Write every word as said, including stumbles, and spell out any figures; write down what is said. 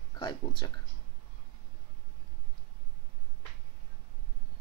Kaybolacak.